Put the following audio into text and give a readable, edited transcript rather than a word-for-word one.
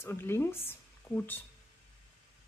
Und links. Gut.